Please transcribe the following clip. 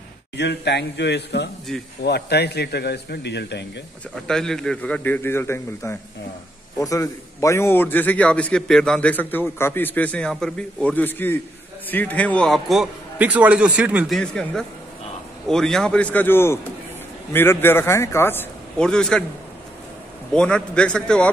Diesel tank जो है इसका जी वो 28 लीटर का इसमें डीजल टैंक है। अच्छा, 28 लीटर का डीजल टैंक मिलता है। हाँ। और सर भाइयों, और जैसे कि आप इसके पैरदान देख सकते हो, काफी स्पेस है यहाँ पर भी। और जो इसकी सीट है वो आपको पिक्स वाली जो सीट मिलती है इसके अंदर। और यहाँ पर इसका जो मिरर दे रखा है कांच, और जो इसका बोनट देख सकते हो आप।